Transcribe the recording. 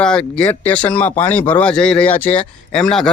Gate સ્ટેશનમાં પાણી ભરવા જઈ રહ્યા છે. એમના.